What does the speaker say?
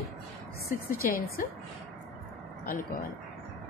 6 chains అల్లుకోవాలి.